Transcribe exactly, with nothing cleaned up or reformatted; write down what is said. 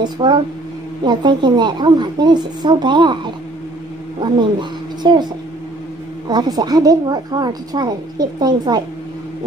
This world, you know, thinking that, oh my goodness, it's so bad. I mean, seriously. Like I said, I did work hard to try to get things like, you